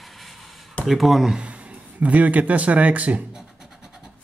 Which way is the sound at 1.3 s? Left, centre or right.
Right.